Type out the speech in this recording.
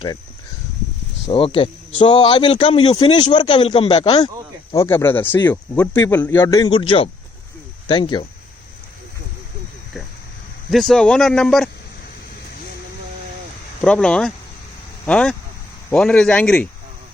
Right. So okay. So I will come. You finish work, I will come back. Huh? Okay. Okay, brother. See you. Good people. You are doing good job. Thank you. Okay. This owner number? Problem, huh? Huh? Owner is angry.